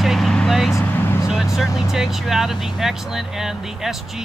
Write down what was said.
Taking place, so it certainly takes you out of the Xcellent and the SG